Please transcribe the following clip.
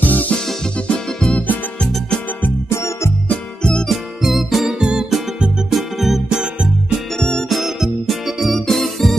(no speech)